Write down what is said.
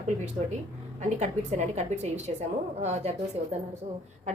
Beads తోటి అన్ని cut beads అండి, cut beads use చేసాము. జర్దోసి వద్దన్నారు, సో.